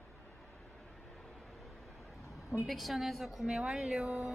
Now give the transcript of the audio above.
논픽션에서 구매 완료.